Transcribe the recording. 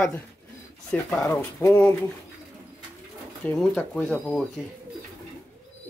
Separar os pombos. Tem muita coisa boa aqui.